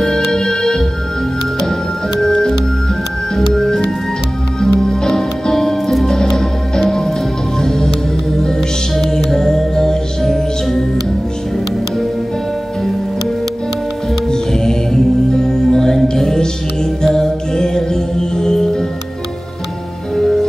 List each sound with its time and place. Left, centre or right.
0.0 s music: centre
14.3 s music: centre